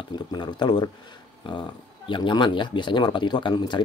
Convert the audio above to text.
Untuk menaruh telur yang nyaman ya. Biasanya merpati itu akan mencari